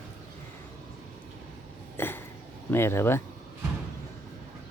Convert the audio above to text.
Merhaba.